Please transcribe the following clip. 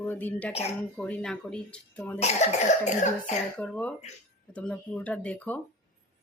পুরো দিনটা কেমন করি না করি তোমাদেরকে ছোট্ট একটা ভিডিও শেয়ার করব, তো তোমরা পুরোটা দেখো।